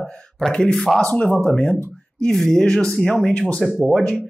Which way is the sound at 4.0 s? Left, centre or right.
Left.